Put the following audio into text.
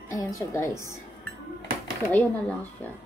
Ayan siya, guys. So, ayan na lang siya.